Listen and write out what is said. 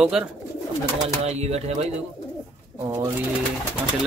होकर अपने कमाल ये बैठे हैं भाई देखो। और ये माशाल्लाह।